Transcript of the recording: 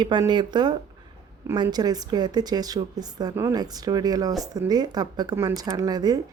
ఈ పన్నీర్తో మంచి రెసిపీ అయితే చేసి చూపిస్తాను. నెక్స్ట్ వీడియోలో వస్తుంది. తప్పక మన ఛానల్ అది.